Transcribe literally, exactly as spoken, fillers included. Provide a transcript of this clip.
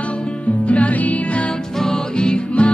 Krainę Twoich.